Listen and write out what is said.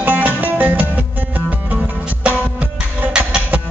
(no speech)